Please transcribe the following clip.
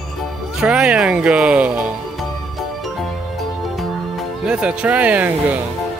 Triangle. That's a triangle.